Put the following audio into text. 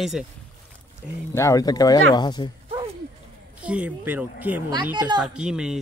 Dice, Ya, ahorita que vaya lo vas a hacer. Pero qué bonito está aquí, me dice.